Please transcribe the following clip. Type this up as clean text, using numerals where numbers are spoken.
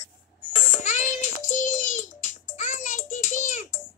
My name is Keely. I like to dance.